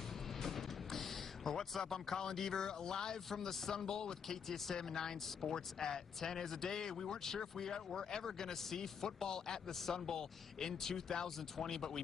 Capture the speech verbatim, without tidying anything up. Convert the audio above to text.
Well, what's up? I'm Colin Deaver, live from the Sun Bowl with K T S M nine Sports at ten. Is a day we weren't sure if we were ever going to see football at the Sun Bowl in two thousand twenty, but we